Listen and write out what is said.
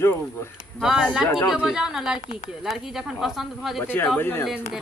जो। हाँ, लड़की के बजाउ ना, लड़की के, लड़की जखन पसंद भऽ जेतै तब ने लेन देन।